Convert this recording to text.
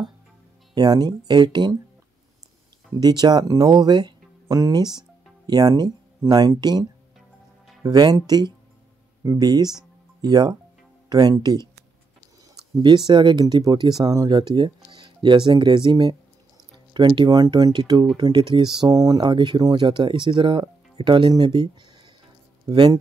यानी 18, 19 19 यानी 19, 20 20 या 20। 20 से आगे गिनती बहुत ही आसान हो जाती है। जैसे अंग्रेज़ी में 21, 22, 23 सो ऑन आगे शुरू हो जाता है, इसी तरह इटालियन में भी।